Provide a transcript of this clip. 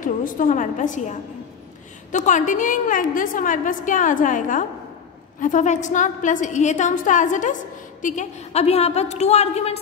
Close, तो हमारे पास ये आ गया। तो continuing like this हमारे पास क्या आ जाएगा, f of x naught plus ये टर्म्स तो as it is, ठीक है। अब यहाँ पर टू आर्ग्यूमेंट्स।